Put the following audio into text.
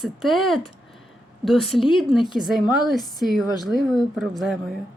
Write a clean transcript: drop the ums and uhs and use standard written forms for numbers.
Дослідники займалися цією важливою проблемою.